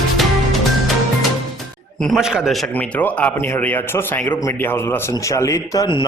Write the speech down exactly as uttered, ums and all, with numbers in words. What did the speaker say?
નમસ્કાર દર્શક મિત્રો, આપ નિહાળી રહ્યા છો સાંઈ group media house દ્વારા સંચાલિત.